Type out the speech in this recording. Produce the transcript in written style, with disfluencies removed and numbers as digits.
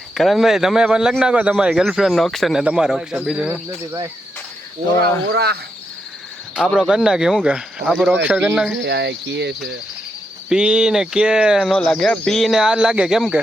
કરણભાઈ, તમે પણ લખ નાખો તમારી ગર્લફ્રેન્ડ નો અક્ષર ને તમારો અક્ષર, બીજું શું? નથી ભાઈ. ઓરા ઓરા. આપણો કરી નાખી, શું કે આપણો અક્ષર કરી નાખી. કે છે. પી ને કે નો લાગે, પી ને આર લાગે, કેમ કે?